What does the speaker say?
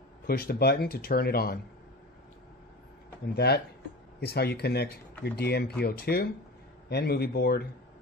Push the button to turn it on. And that is how you connect your DMP-02 and MoviBoard